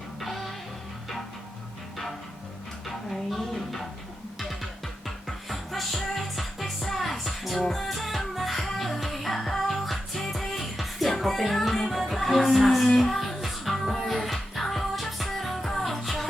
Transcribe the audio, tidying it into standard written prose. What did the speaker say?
เฮ้ย โอ้ เสียงเขาเป็นนี่นะเอกลักษณ์มาก